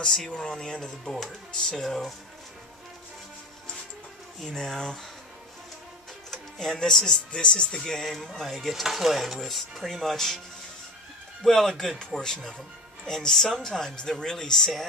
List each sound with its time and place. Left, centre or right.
0.0 s speech: centre
4.5 s speech: centre
6.3 s speech: centre
7.3 s speech: left; by 10.4 s centre
11.4 s speech: centre
12.1 s speech: centre
13.1 s speech: centre